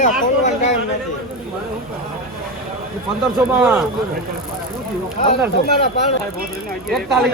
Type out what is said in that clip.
1500 માં 1500 41.